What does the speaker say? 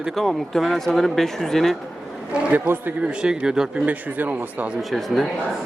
Dedik ama muhtemelen sanırım 500 yeni depozito gibi bir şey gidiyor. 4500 yen olması lazım içerisinde.